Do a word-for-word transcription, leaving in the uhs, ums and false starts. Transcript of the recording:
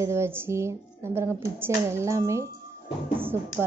இதை வச்சு. பாருங்க, பிக்சர் எல்லாமே சூப்பர்.